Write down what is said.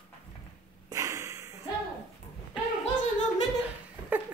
There wasn't a minute.